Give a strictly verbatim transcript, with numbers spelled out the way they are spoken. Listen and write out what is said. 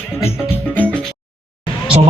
So.